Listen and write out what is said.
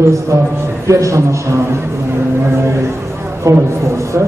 Jest ta pierwsza nasza kolej w Polsce.